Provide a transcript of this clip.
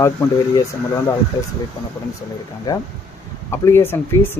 Document verification மூலம் வந்து ஆட்கள் செலக்ட் பண்ணப்படும் சொல்லியிருக்காங்க. Application fees.